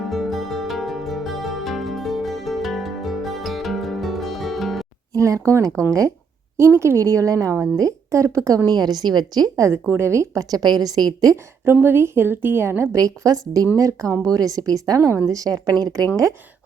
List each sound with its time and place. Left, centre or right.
0.1 s music: centre
5.1 s speech: right
6.6 s a woman's voice: right
9.9 s a woman's voice: right
10.5 s a woman's voice: right
11.6 s a woman's voice: right
12.9 s a woman's voice: right
15.3 s a woman's voice: right